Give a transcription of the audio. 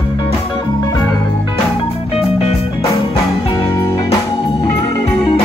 (no speech)